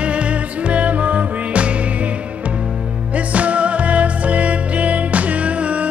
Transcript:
His memory, his soul has slipped into.